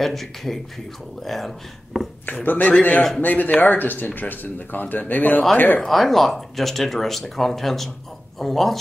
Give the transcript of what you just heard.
Educate people. And but maybe they are just interested in the content. Maybe they don't care. I'm not just interested in the contents. On lots.